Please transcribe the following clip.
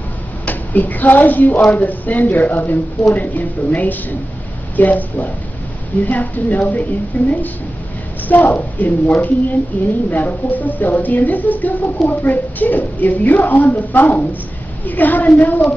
Because you are the sender of important information, guess what? You have to know the information. So, in working in any medical facility, and this is good for corporate too, if you're on the phones, you got to know